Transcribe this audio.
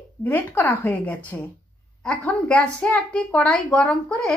Great করা হয়ে গেছে। এখন গ্যাসে একটি কড়াই গরম করে।